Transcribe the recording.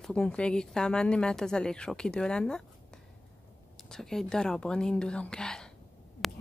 Fogunk végig felmenni, mert ez elég sok idő lenne. Csak egy darabon indulunk el.